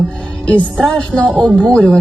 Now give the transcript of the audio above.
і страшно обурювати.